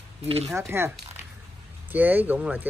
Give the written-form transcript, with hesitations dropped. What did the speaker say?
Zin hết ha. Chế cũng là chế.